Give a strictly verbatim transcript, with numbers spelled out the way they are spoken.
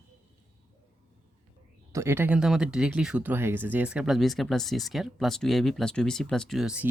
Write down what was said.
তো এটা কিন্তু আমাদের ডিরেক্টলি সূত্র হয়ে গেছে যে A square plus B square plus C square plus two A B plus two B C plus two C.